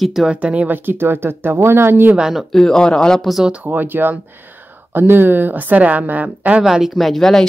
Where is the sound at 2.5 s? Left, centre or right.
Centre.